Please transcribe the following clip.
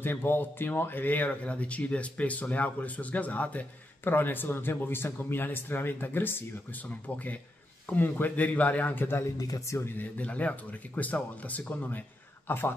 Tempo ottimo, è vero che la decide spesso Leao con le sue sgasate, però nel secondo tempo ho visto anche un Milan estremamente aggressivo e questo non può che comunque derivare anche dalle indicazioni dell'allenatore, che questa volta secondo me ha fatto.